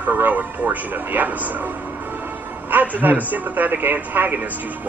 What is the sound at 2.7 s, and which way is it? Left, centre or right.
Speech, right.